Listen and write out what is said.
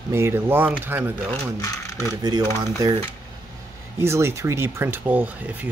made a long time ago and made a video on. They're easily 3D printable if you